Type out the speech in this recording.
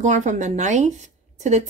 Going from the 9th to the